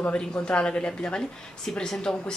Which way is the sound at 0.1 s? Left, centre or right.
Left.